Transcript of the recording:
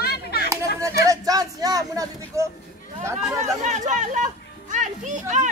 3 minute हुने धेरै chance यहाँ मुना दिदीको।